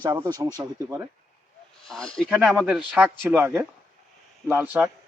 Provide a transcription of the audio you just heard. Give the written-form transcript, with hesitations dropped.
চারাতেও সমস্যা হতে পারে। আর এখানে আমাদের শাক ছিল আগে, লাল শাক।